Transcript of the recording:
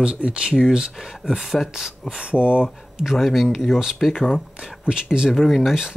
It uses a FET for driving your speaker, which is a very nice.